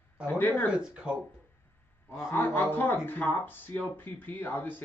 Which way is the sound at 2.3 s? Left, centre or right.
Left.